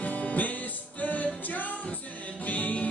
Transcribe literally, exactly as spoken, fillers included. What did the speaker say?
Mister Jones and me.